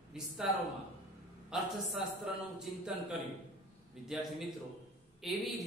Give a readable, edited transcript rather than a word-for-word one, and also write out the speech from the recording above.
વિસ્તારોમાં અર્થશાસ્ત્રનું ચિંતન કર્યું. વિદ્યાર્થી મિત્રો, એવી